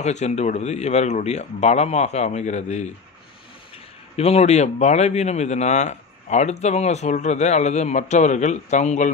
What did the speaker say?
சென்று விடுவது இவர்களுடைய பலமாக அமைகிறது. இவங்களுடைய பலவீனம் எதுனா, அடுத்தவங்க சொல்கிறத அல்லது மற்றவர்கள் தங்கள்